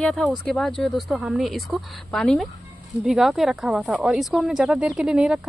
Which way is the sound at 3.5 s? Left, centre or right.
Centre.